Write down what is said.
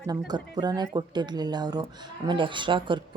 ನಮ್ಗೆ ಕರ್ಪೂರನೇ ಕೊಟ್ಟಿರಲಿಲ್ಲ ಅವರು. ಆಮೇಲೆ ಎಕ್ಸ್ಟ್ರಾ ಕರ್ಪೂರ.